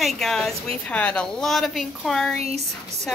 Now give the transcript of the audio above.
Hey guys, we've had a lot of inquiries, so